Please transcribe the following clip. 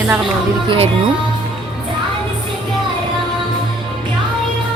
നടന്നുകൊണ്ടിരിക്കുകയായിരുന്നു.